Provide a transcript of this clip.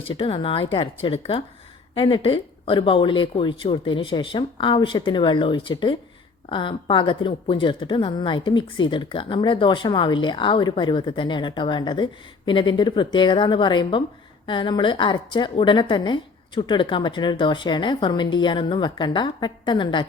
ഒഴിച്ചിട്ട് നന്നായിട്ട് അരച്ചെടുക്കുക. എന്നിട്ട് ഒരു ബൗളിലേക്ക് ഒഴിച്ചു കൊടുത്തതിന് ശേഷം ആവശ്യത്തിന് വെള്ളം ഒഴിച്ചിട്ട് പാകത്തിന് ഉപ്പും ചേർത്തിട്ട് നന്നായിട്ട് മിക്സ് ചെയ്തെടുക്കുക. നമ്മുടെ ദോശമാവില്ലേ, ആ ഒരു പരുവത്തിൽ തന്നെയാണ് കേട്ടോ വേണ്ടത്. പിന്നെ ഇതിന്റെ ഒരു പ്രത്യേകത എന്ന് പറയുമ്പം നമ്മൾ അരച്ച ഉടനെ തന്നെ ചുട്ടെടുക്കാൻ പറ്റുന്ന ഒരു ദോശയാണ്. ഫെർമെൻറ്റ് ചെയ്യാനൊന്നും വെക്കണ്ട, പെട്ടെന്ന് ഉണ്ടാക്കി.